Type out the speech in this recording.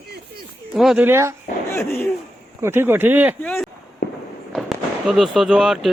ઓ તુલિયા, કોઠી કોઠી. તો દોસ્તો, જો આ.